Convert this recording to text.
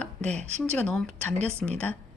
네, 심지가 너무 잠겼습니다.